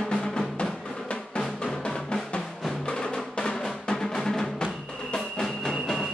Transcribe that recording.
(no speech)